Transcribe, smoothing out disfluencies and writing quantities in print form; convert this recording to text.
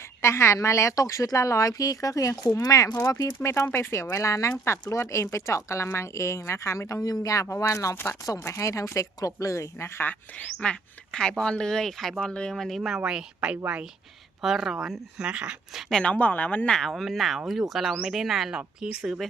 แต่หารมาแล้วตกชุดละ100พี่ก็ยังคุ้มอ่ะเพราะว่าพี่ไม่ต้องไปเสียเวลานั่งตัดลวดเองไปเจาะกระมังเองนะคะ ไม่ต้องยุ่งยากเพราะว่าน้องส่งไปให้ทั้งเซ็ตครบเลยนะคะ มาขายบอลเลยขายบอลเลยวันนี้มาไวไปไวเพราะร้อนนะคะเนี่ยน้องบอกแล้วมันหนาวมันหนาวอยู่กับเราไม่ได้นานหรอกพี่ซื้อไป